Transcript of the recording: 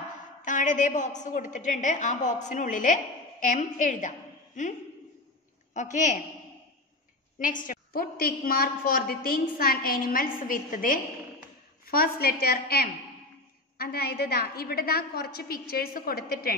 താഴെ ഇതേ ബോക്സ് കൊടുത്തിട്ടുണ്ട്. ആ ബോക്സിനുള്ളിൽ എം എഴുതാം. Okay, next, put tick mark for the things and animals with the first letter M. അതായത് ദാ ഇവിടെ ദാ കുറച്ച് പിക്ചേഴ്സ് കൊടുത്തിട്ടുണ്ട്.